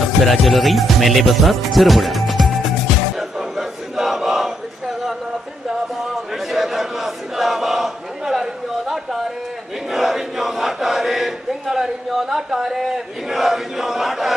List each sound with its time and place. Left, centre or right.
0.3 s speech: centre
3.2 s a sound: centre
6.3 s battle cry: centre
9.9 s chant: centre